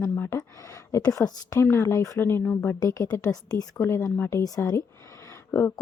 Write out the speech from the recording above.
అనమాట. అయితే first time నా లైఫ్లో నేను బర్త్డేకి అయితే డ్రెస్ తీసుకోలేదన్నమాట ఈసారి.